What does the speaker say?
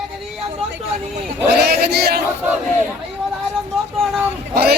ഒരേ ഗതിയെന്നോർത്തോ നീ. പറയുവതാരെന്നോർത്തോണം.